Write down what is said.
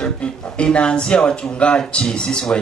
People. Inaanzia wachungaji sisi.